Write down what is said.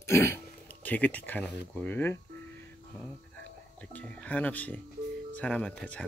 개그틱한 얼굴, 이렇게 한없이 사람한테 잘.